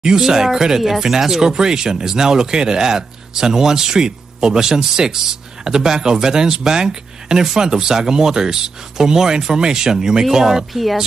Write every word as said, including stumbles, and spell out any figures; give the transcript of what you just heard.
Yusai Credit and Finance Corporation is now located at San Juan Street, Poblacion six, at the back of Veterans Bank and in front of Saga Motors. For more information, you may call